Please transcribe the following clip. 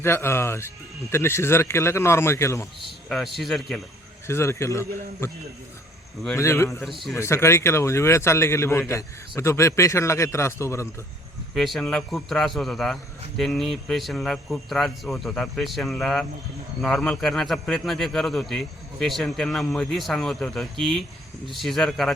त्यांनी शिजर केलं का नॉर्मल केलं मग? शिजर केलं. शिजर केलं मग. वेळ म्हणजे गेल्यानंतर सिजर केलं. सकाळी केलं म्हणजे वेळ चालले गेली बहुतेक. मग तो पेशंटला काही त्रास तोपर्यंत? पेशंटला खूप त्रास होत होता. त्यांनी पेशंटला खूप त्रास होत होता. पेशंटला नॉर्मल करण्याचा प्रयत्न ते करत होते. पेशंट त्यांना मधी सांगत होतं की सिजर करा.